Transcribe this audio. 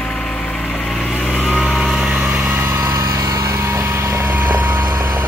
(no speech)